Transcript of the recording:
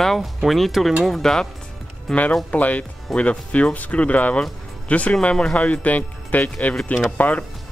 Now we need to remove that metal plate with a Phillips screwdriver. Just remember how you take everything apart.